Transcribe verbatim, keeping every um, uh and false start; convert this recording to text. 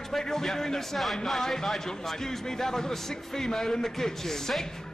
Yeah, Expect you'll be doing the same. no, Nigel, Nigel, Nigel. Excuse me, Dad, I've got a sick female in the kitchen. Sick?